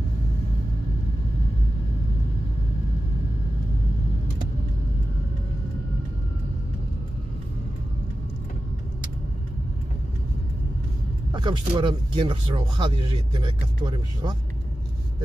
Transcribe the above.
Aqa mec twaram ggin rexzar waxxa di jjihet-nni, akka twaram mec.